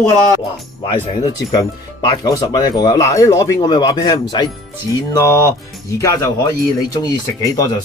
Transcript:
噶啦，哇，賣成都接近八九十蚊一個噶。嗱，啲螺片我咪話俾你聽，唔使剪咯，而家就可以，你中意食幾多就。